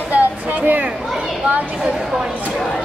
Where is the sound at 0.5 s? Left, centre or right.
Right.